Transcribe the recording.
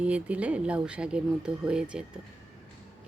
দিয়ে দিলে লাউ শাকের মতো হয়ে যেত।